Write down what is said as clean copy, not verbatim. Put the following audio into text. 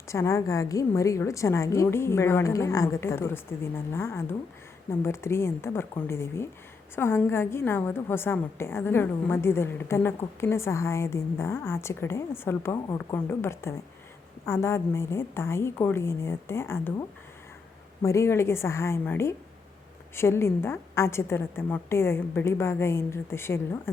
ಚೆನ್ನಾಗಾಗಿ ಮರಿಗಳು ಚೆನ್ನಾಗಿ ನೋಡಿ, ಬೆಳವಣಿಗೆ ಆಗುತ್ತೆ. ತೋರಿಸ್ತಿದ್ದೀನಲ್ಲ, ಅದು ನಂಬರ್ 3 ಅಂತ ಬರ್ಕೊಂಡಿದ್ದೀವಿ. ಸೊ ಹಾಗಾಗಿ ನಾವು ಅದು ಹೊಸ ಮೊಟ್ಟೆ ಅದನ್ನು ಮಧ್ಯದಲ್ಲಿ ತನ್ನ ಕೊಕ್ಕಿನ ಸಹಾಯದಿಂದ ಆಚೆ ಕಡೆ ಸ್ವಲ್ಪ ಒಡ್ಕೊಂಡು ಬರ್ತವೆ. ಅದಾದಮೇಲೆ ತಾಯಿ ಕೋಳಿ ಏನಿರುತ್ತೆ ಅದು ಮರಿಗಳಿಗೆ ಸಹಾಯ ಮಾಡಿ ಶೆಲ್ಲಿಂದ ಆಚೆ ತರುತ್ತೆ. ಮೊಟ್ಟೆಯ ಬಿಳಿ ಭಾಗ ಏನಿರುತ್ತೆ ಶೆಲ್ಲು.